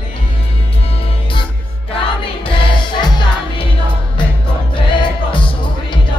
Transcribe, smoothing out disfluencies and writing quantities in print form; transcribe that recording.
Caminé ese camino, me encontré con su brillo.